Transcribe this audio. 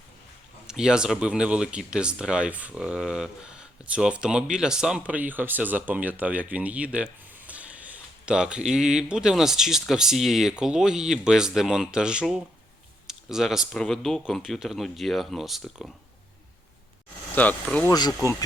Я зробив невеликий тест-драйв цього автомобіля, сам проїхався, запам'ятав, як він їде. Так, і буде у нас чистка всієї екології без демонтажу. Зараз проведу комп'ютерну діагностику. Так, проводжу комп'ютерну.